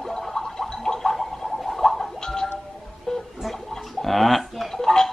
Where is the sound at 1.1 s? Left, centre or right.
Centre.